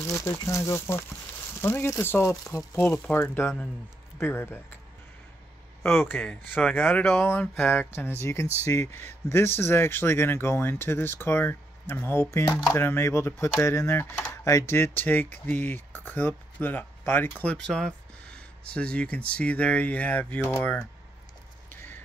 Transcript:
Is what they're trying to go for. Let me get this all pulled apart and done and be right back. Okay, so I got it all unpacked, and as you can see, this is actually going to go into this car. I'm hoping that I'm able to put that in there. I did take the body clips off. So as you can see there, you have your